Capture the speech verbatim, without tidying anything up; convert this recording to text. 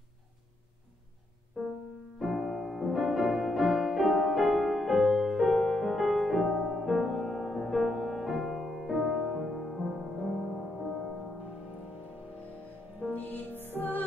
你。